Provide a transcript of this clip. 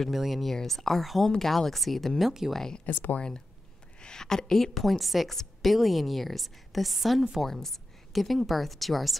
Million years, our home galaxy, the Milky Way, is born. At 8.6 billion years, the sun forms, giving birth to our